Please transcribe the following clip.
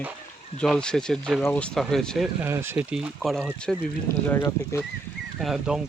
জলসেচের যে ব্যবস্থা হয়েছে সেটি করা হচ্ছে। বিভিন্ন জায়গা থেকে।